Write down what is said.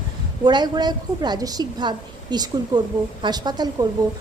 গোড়ায় গোড়ায় খুব রাজস্বিক ভাব, স্কুল করব, হাসপাতাল করব।